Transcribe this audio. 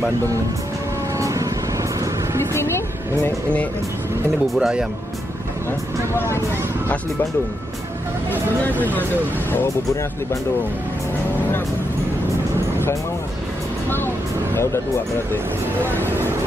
Bandung nih. Di sini? Ini bubur ayam. Hah? Bubur ayam. Asli Bandung. Buburnya asli Bandung. Oh, buburnya asli Bandung. Kenapa? Saya mau nggak? Mau. Ya udah dua berarti. Dua.